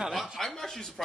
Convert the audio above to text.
I'm actually surprised.